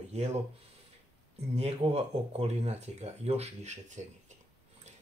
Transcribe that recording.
Jelo, njegova okolina će ga još više ceniti.